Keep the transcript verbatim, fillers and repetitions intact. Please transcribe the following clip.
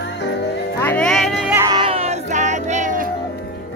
Hallelujah, Hosanna.